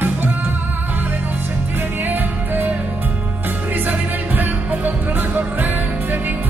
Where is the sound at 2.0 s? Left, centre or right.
Right.